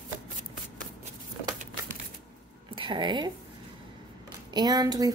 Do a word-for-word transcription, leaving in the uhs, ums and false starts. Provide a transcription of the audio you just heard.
Okay. And we've